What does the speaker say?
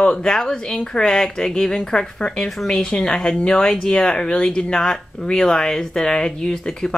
That was incorrect. I gave incorrect information. I had no idea. I really did not realize that I had used the coupon.